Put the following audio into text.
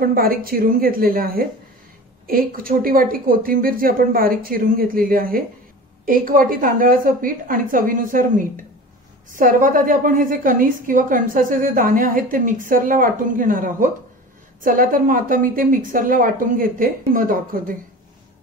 आपण बारीक चिरून घेतलेले आहेत. एक छोटी वाटी कोथिंबीर जी आपण बारीक चिरून घेतलेली आहे, एक वाटी तांदळाचं पीठ आणि चवीनुसार मीठ. सर्वात आधी आपण हे जे कणीस किंवा कणसाचे जे दाणे आहेत ते मिक्सरला वाटून घेणार आहोत. चला तर मग आता मी ते मिक्सरला वाटून घेते, मग दाखवते.